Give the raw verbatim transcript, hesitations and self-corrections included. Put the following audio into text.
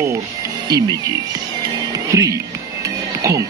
Images. Three.